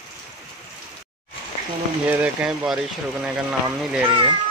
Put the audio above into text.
ये देखें बारिश रुकने का नाम नहीं ले रही है।